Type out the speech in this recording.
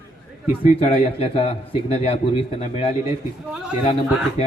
तिसरी चढाई असल्याचा सिग्नल यापूर्वीच त्यांना मिळालेले आहे. 13 नंबरचे खेळाडू.